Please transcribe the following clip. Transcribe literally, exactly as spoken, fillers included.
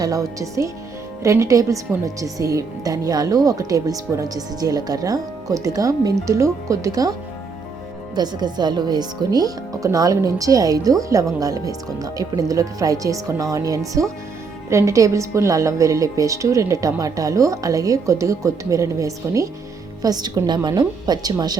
అలా వచ్చేసి రెండు టేబుల్ స్పూన్ వచ్చేసి ధనియాలు, ఒక టేబుల్ స్పూన్ వచ్చేసి జీలకర్ర, కొద్దిగా మెంతులు, కొద్దిగా గసగసాలు వేసుకుని ఒక నాలుగు నుంచి ఐదు లవంగాలు వేసుకుందాం. ఇప్పుడు ఇందులోకి ఫ్రై చేసుకున్న ఆనియన్స్, రెండు టేబుల్ స్పూన్ల అల్లం వెల్లుల్లి పేస్టు, రెండు టమాటాలు, అలాగే కొద్దిగా కొత్తిమీరను వేసుకొని ఫస్ట్ కుండా మనం పచ్చి మసాలా.